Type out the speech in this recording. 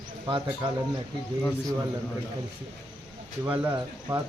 పాతకాలం నాటి జేఏసీ వాళ్ళందరం కలిసి ఇవాళ పాత.